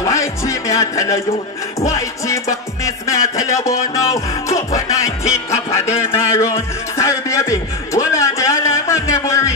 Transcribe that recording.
YG, me I tell you, YG business, me I tell you about now. Couple 19, couple then I run. Sorry, baby, hold on there, all I man them worry.